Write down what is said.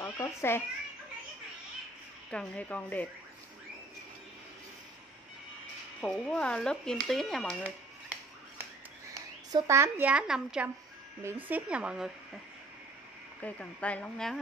Ở cốp xe. Cần thì còn đẹp. Phủ lớp kim tuyến nha mọi người. Số 8 giá 500, miễn ship nha mọi người. Cây cần tay lóng ngắn.